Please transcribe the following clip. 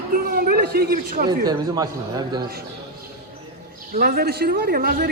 Tuttuğun zaman böyle şey gibi çıkartıyor. En temizi makine ya bir tane. Lazer ışığı var ya, lazer.